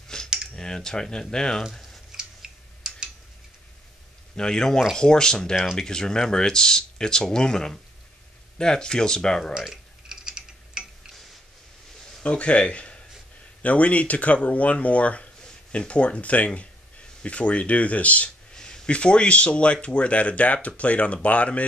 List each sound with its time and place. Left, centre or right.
0.1 s cutlery: centre
0.6 s speech: centre
1.6 s speech: centre
2.1 s a sound: centre
4.4 s speech: centre
9.6 s typing: centre
12.2 s speech: left
18.5 s speech: centre